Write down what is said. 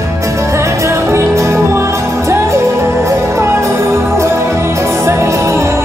And I mean one day.